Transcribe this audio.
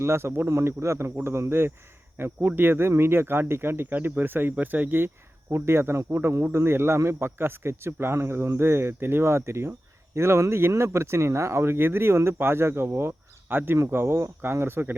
எல்லா சப்போர்ட்டும் பண்ணி கொடுத்து அத்தனை கூட்டத்தை வந்து கூட்டியது மீடியா காட்டி காட்டி காட்டி பெருசாக்கி பெருசாக்கி கூட்டி அத்தனை கூட்டம் கூட்டு வந்து எல்லாமே பக்கா ஸ்கெட்சு பிளானுங்கிறது வந்து தெளிவாக தெரியும். இதில் வந்து என்ன பிரச்சனைனா, அவருக்கு எதிரி வந்து பாஜகவோ அதிமுகவோ காங்கிரஸோ கிடையாது.